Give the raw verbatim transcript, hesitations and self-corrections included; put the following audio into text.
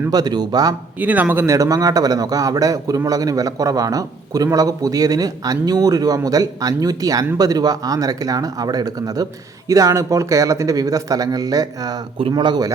അൻപത് രൂപ. ഇനി നമുക്ക് നെടുമങ്ങാട്ടെ വില നോക്കാം. അവിടെ കുരുമുളകിന് വില കുറവാണ്. കുരുമുളക് പുതിയതിന് അഞ്ഞൂറ് രൂപ മുതൽ അഞ്ഞൂറ്റി അൻപത് രൂപ ആ നിരക്കിലാണ് അവിടെ എടുക്കുന്നത്. ഇതാണ് ഇപ്പോൾ കേരളത്തിന്റെ വിവിധ സ്ഥലങ്ങളിലെ ആ, കുരുമുളക് വില.